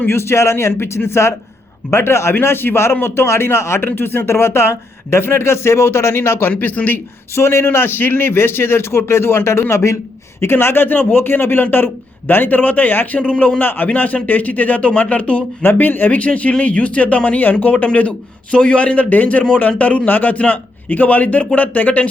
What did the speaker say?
Use చేయాలని అనిపించింది sir. But Avinash ఈ వారం మొత్తం ఆడిన ఆటను చూసిన తర్వాత డెఫినెట్గా సేవ్ అవుతాడని నాకు అనిపిస్తుంది. సో నేను నా షీల్డ్ని వేస్ట్ చేయదలుచుకోవట్లేదు అంటాడు నబీల్. ఇక నాగార్జున ఓకే నబీల్ అంటారు. దాని తర్వాత యాక్షన్ రూమ్లో ఉన్న అవినాష్ అండ్ టేస్టీ తేజతో మాట్లాడుతూ నబీల్ ఎవిక్షన్ షీల్డ్ని యూజ్ చేద్దామని అనుకోవటం లేదు, so you are in the danger mode అంటారు నాగార్జున. ఇక వాళ్ళిద్దరు కూడా తెగ టెన్షన్.